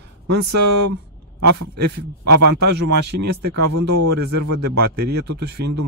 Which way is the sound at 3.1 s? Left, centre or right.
Right.